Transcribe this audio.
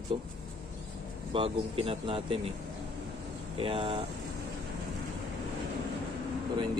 Ito bagong kinat natin eh. Kaya para hindi